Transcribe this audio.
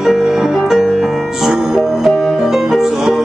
Zuza.